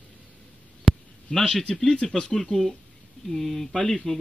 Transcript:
В нашей теплице, поскольку полив мы